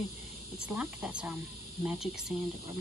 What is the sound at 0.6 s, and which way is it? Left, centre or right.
Speech, centre.